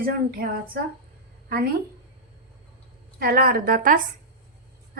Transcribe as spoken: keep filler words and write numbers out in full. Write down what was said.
भिजवून ठेवायचं आणि याला अर्धा तास.